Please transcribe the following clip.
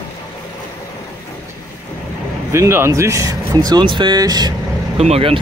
Winde an sich funktionsfähig, können wir gern.